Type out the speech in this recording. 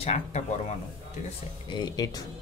8টা পরমাণু, ঠিক আছে? এই 8।